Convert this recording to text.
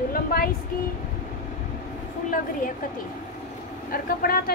लंबाई इसकी फुल लग रही है कति। और कपड़ा तो।